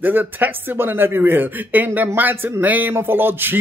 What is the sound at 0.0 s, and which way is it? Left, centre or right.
Speech, right.